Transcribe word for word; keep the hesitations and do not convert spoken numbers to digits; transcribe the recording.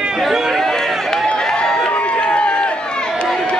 Do it again! Do it again!